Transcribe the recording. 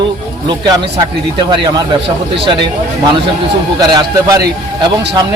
লোককে আমি চাকরি দিতে পারি, আমার ব্যবসা প্রতিষ্ঠানে মানুষের কিছু উপকারে আসতে পারি এবং সামনে।